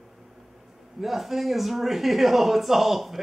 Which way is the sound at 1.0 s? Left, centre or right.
Centre.